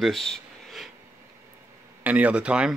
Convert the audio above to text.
This any other time.